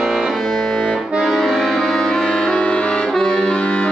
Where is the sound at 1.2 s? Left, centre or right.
Centre.